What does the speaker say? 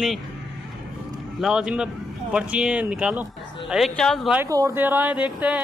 नहीं लाओ जी, मैं पर्ची निकालो। एक चांस भाई को और दे रहा है, देखते हैं।